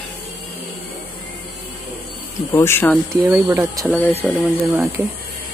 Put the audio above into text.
बहुत शांति है भाई, बड़ा अच्छा लगा इस वाले मंदिर में आके।